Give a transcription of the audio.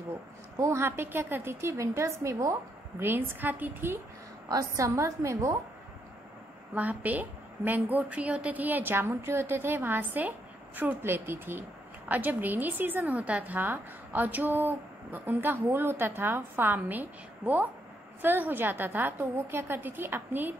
वो वहाँ पे क्या करती थी, विंटर्स में वो ग्रेन्स खाती थी और समर्स में वो वहाँ पे मैंगो ट्री होते थे या जामुन ट्री होते थे, वहाँ से फ्रूट लेती थी। और जब रेनी सीज़न होता था और जो उनका होल होता था फार्म में वो फिल हो जाता था, तो वो क्या करती थी, अपनी